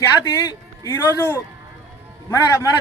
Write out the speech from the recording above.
ఖ్యాతి ఈరోజు మన